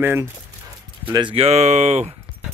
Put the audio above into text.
Let's go.